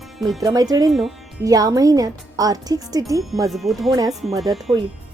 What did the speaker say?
मित्रमैत्रिणींनो, या महिन्यात आर्थिक स्थिती मजबूत होण्यास मदत होईल.